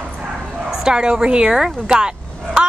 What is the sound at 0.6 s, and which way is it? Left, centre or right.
A woman's voice, centre.